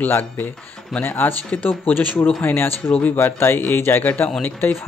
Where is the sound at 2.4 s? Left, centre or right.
Left.